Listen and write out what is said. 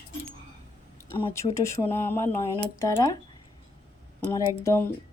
আমার ছোট সোনা, আমার নয়নের তারা, আমার একদম।